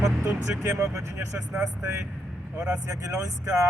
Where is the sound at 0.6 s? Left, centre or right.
Right.